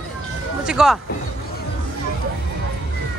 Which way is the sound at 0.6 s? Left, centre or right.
Centre.